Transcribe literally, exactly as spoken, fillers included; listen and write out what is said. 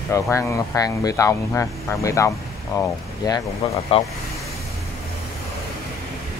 Rồi khoan khoan bê tông ha, khoan bê tông. Ồ, giá cũng rất là tốt.